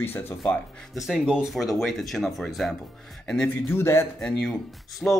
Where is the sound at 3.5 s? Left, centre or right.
Left.